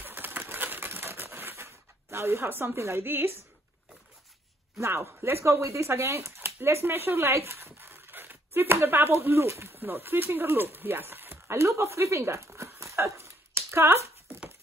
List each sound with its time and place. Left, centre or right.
0.0 s a sound: right
4.7 s speech: right
7.7 s a sound: right
8.8 s speech: right
9.8 s speech: right
12.5 s dog: right